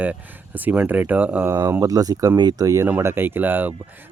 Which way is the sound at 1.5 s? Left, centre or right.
Right.